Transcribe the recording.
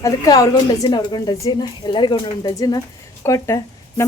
ಅದಕ್ಕೆ ಅವ್ರಿಗೊಂದು ಡಜನ್, ಅವ್ರಿಗೊಂದು ಡಜನ್, ಎಲ್ಲರಿಗೂ ಒಂದೊಂದು ಡಜನ್ ಕೊಟ್ಟ. ನಮ್ಮ.